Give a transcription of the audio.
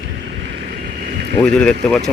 ওই দূরে দেখতে পাচ্ছ।